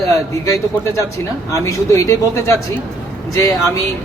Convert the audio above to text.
দীর্ঘায়িত করতে চাচ্ছি না, আমি শুধু এটাই বলতে চাচ্ছি যে আমি।